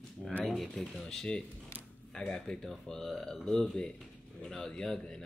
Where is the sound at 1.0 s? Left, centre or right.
Centre.